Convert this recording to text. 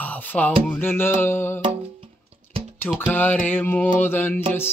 I found a love to carry more than just.